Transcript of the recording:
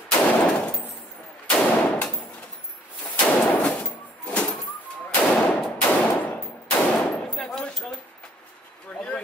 What's that twitch, brother?